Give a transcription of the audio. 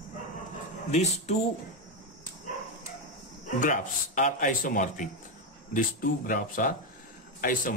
These two graphs are isomorphic. These two graphs are isomorphic.